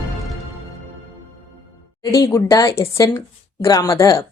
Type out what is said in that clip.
Karadigudda SN ಗ್ರಾಮದ.